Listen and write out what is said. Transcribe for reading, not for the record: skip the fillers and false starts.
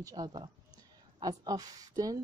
Each other. As often.